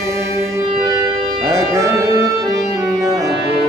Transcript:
अगर तुम न हो।